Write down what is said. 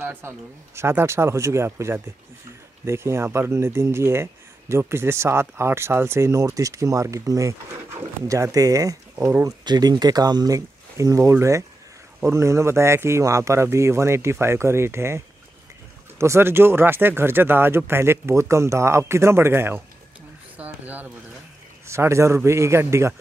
8 साल हो गए। 7-8 साल हो चुके हैं आपको जाते। देखिए यहाँ पर नितिन जी है जो पिछले 7-8 साल से नॉर्थ ईस्ट की मार्केट में जाते हैं और ट्रेडिंग के काम में इन्वॉल्व है। और उन्होंने बताया कि वहाँ पर अभी 185 का रेट है। तो सर जो रास्ते का खर्चा था जो पहले बहुत कम था, अब कितना बढ़ गया है वो? 60,000 बढ़ गया। 60,000 रुपये एक हड्डी का।